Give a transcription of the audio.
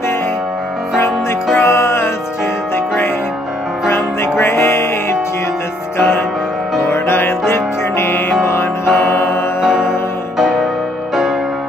From the cross to the grave, from the grave to the sky, Lord, I lift your name on high.